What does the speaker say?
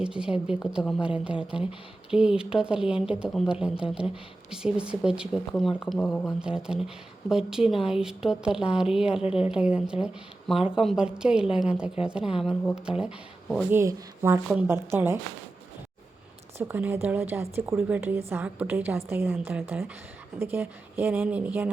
ಬಿಸಿ ಬಿಸಿಯಾಗಿ ಬೇಕು ತೊಗೊಂಬಾರೆ ಅಂತ ಹೇಳ್ತಾನೆ. ರೀ, ಇಷ್ಟೊತ್ತಲ್ಲಿ ಏನು ರೀ ತೊಗೊಂಬರಲಿ ಅಂತ ಹೇಳ್ತಾನೆ. ಬಿಸಿ ಬಿಸಿ ಬಜ್ಜಿ ಬೇಕು, ಮಾಡ್ಕೊಂಬ ಹೋಗು ಅಂತ ಹೇಳ್ತಾನೆ. ಬಜ್ಜಿನ ಇಷ್ಟೊತ್ತಲ್ಲ ರೀ, ಆಲ್ರೆಡಿ ಲೇಟಾಗಿದೆ ಅಂತೇಳಿ. ಮಾಡ್ಕೊಂಡು ಬರ್ತೀಯೋ ಇಲ್ಲ ಈಗ ಅಂತ ಕೇಳ್ತಾನೆ. ಆಮೇಲೆ ಹೋಗ್ತಾಳೆ, ಹೋಗಿ ಮಾಡ್ಕೊಂಡು ಬರ್ತಾಳೆ. ಸುಕನ್ಯಾ ಇದ್ದಾಳೆ, ಜಾಸ್ತಿ ಕುಡಿಬೇಡ್ರಿ, ಸಾಕು ಬಿಡ್ರಿ, ಜಾಸ್ತಿ ಆಗಿದೆ ಅಂತ ಹೇಳ್ತಾಳೆ. ಅದಕ್ಕೆ ಏನೇ ನಿನಗೇನು.